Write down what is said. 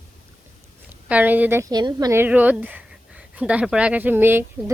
কারণ এই যে দেখেন মানে রোদ, তারপর আকাশে মেঘ।